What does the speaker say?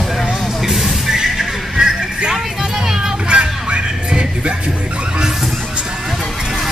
Evacuate.